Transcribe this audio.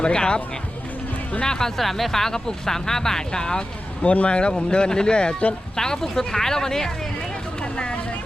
สวัสดีครับ ทูน่าคอนสลัดแม่ค้ากระปุก 35 บาทครับ วนมาแล้วผมเดินเรื่อยๆจน สามกระปุกสุดท้ายแล้ววันนี้ ไม่ให้ดูนานๆเลย